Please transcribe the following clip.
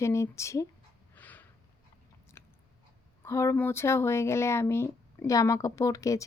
নিচ্ছি। ঘর মোছা হয়ে গেলে আমি জামা কাপড় কেচে।